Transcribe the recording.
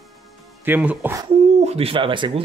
Temos. Isto vai ser.